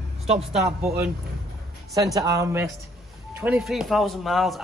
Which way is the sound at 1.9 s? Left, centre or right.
Centre.